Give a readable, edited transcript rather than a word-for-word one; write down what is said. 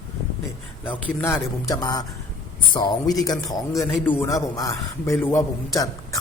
นี่แล้วคลิปหน้าเดี๋ยวผมจะมา สอนวิธีการถอนเงินให้ดูนะผมอ่ะไม่รู้ว่าผมจะ